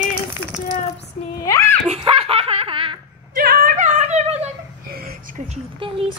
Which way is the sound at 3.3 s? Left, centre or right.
Right.